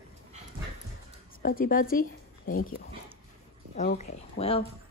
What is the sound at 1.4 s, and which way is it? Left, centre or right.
Speech, left.